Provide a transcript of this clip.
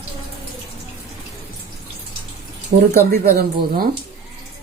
ஒரு கம்பி பதம் போதும்.